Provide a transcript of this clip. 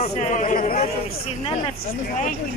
Συνέλευσης που έγινε.